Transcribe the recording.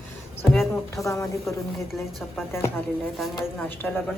सगळ्यात मोठं काम आधी करून घेतलं आहे, चपात्या झालेल्या आहेत आणि आज नाश्त्याला पण.